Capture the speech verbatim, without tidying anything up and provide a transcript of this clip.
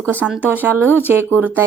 సుఖ సంతోషాలు చేకూరుతాయి.